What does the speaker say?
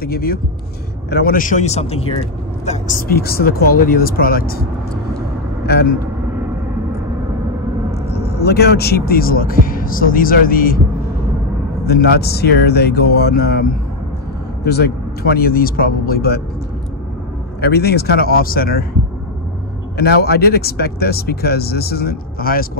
To give you, and I want to show you something here that speaks to the quality of this product. And look at how cheap these look. So these are the nuts here. They go on, there's like 20 of these probably, but everything is kind of off center. And now I did expect this because this isn't the highest quality.